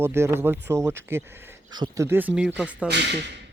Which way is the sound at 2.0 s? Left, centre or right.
Right.